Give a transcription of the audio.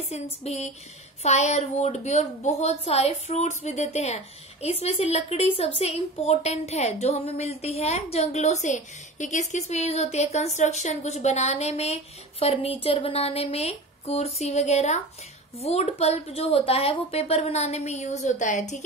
Medicine भी, firewood भी और बहुत सारे फ्रूट्स भी देते हैं। इसमें से लकड़ी सबसे इम्पोर्टेंट है जो हमें मिलती है जंगलों से। ये किस किस में यूज होती है? कंस्ट्रक्शन, कुछ बनाने में, फर्नीचर बनाने में, कुर्सी वगैरह। वुड पल्प जो होता है वो पेपर बनाने में यूज होता है, ठीक है।